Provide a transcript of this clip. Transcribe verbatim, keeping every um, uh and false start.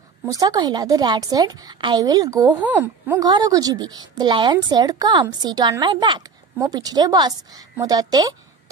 ମୂଷା କହିଲା। The rat said, "I will go home." ମୁଁ ଘରକୁ ଯିବି। The lion said, "Come, sit on my back." ମୋ ପିଠିରେ ବସ, ମୁଁ ତତେ।